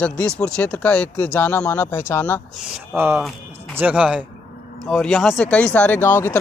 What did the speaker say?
जगदीशपुर क्षेत्र का एक जाना माना पहचाना जगह है और यहाँ से कई सारे गांव की तरफ।